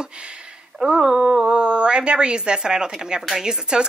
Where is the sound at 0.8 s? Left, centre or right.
Centre.